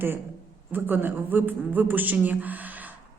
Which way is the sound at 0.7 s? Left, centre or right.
Right.